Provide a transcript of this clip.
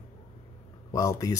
Well, these